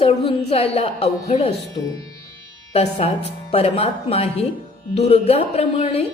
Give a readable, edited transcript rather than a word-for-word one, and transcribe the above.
चढून जायला अवघड असतो, तसाच परमात्माही दुर्गाप्रमाणे.